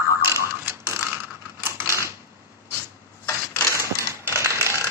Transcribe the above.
(no speech)